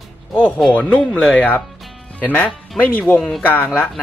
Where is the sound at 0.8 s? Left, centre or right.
Left.